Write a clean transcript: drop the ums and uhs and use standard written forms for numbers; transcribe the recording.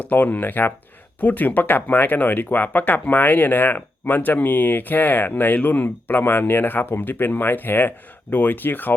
ต้นนะครับ พูดถึงประกับไม้กันหน่อยดีกว่า ประกับไม้เนี่ยนะฮะมันจะมีแค่ในรุ่นประมาณนี้นะครับผมที่เป็นไม้แท้โดยที่เขา